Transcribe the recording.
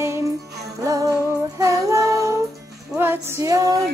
Hello, hello, what's your